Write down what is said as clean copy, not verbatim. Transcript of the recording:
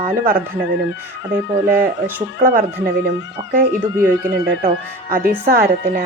വർധനവിനും അതേപോലെ ശുക്ലവർദ്ധനവിനും ഒക്കെ ഇത് ഉപയോഗിക്കുന്നുണ്ട് കേട്ടോ. അതിസാരത്തിന്,